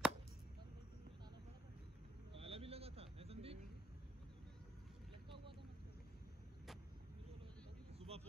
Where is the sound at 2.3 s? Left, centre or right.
Centre.